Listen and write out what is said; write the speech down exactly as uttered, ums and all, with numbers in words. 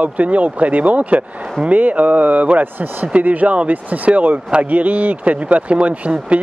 Obtenir auprès des banques. Mais euh, voilà, si, si tu es déjà investisseur aguerri, que tu as du patrimoine fini de payer,